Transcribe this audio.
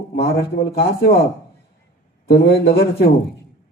महाराष्ट्र में। बोले, कहाँ से हो आप? तो मैं नगर से हूँ।